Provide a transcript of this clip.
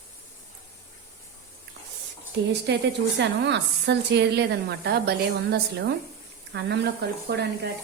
Taste అయితే చూశాను, అస్సలు చేరలేదనమాట, భలే ఉంది అసలు. అన్నంలో కలుపుకోవడానికి.